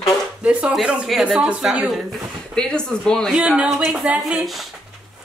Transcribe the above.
This song, They don't care. They're just savages. They just was born like that. You know exactly.